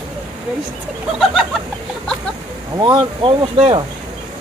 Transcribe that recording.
I'm almost there.